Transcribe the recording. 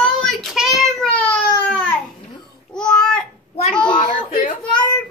Oh, a camera! What? Waterproof. Oh, it's waterproof.